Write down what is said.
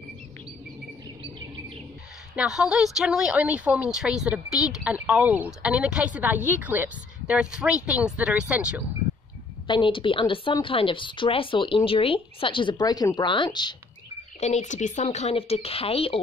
Now, hollows generally only form in trees that are big and old, and in the case of our eucalypts, there are three things that are essential. They need to be under some kind of stress or injury, such as a broken branch. There needs to be some kind of decay or